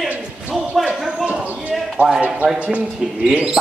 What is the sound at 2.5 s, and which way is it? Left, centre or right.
Speech, centre.